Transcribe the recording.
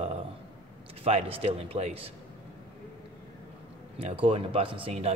fight is still in place. Now, according to BoxingScene.